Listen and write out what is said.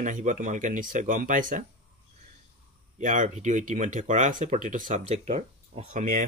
আহিব তোমালোকে নিশ্চয় গম পাইছা। ইয়াৰ ভিডিঅ' ইতিমধ্যে কৰা আছে প্ৰতিটো ছাবজেক্টৰ, অসমীয়াই।